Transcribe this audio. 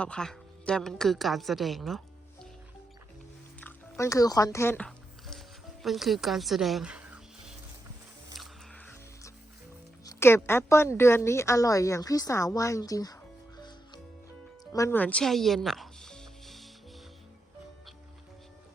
ค่ะ แต่มันคือการแสดงเนาะ มันคือคอนเทนต์ มันคือการแสดง เก็บแอปเปิลเดือนนี้อร่อยอย่างพี่สาวว่าจริงๆ มันเหมือนแช่เย็นอะ